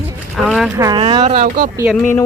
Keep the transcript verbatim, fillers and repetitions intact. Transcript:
เอานะคะเราก็เปลี่ยนเมนู